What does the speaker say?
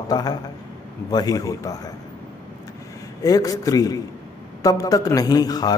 है वही होता है। एक स्त्री तब तक नहीं हार।